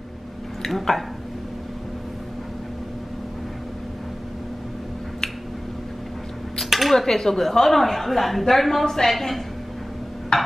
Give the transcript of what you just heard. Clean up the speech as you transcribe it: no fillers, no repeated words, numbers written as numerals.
Okay. Ooh, it tastes so good. Hold on, y'all. We got to do 30 more seconds.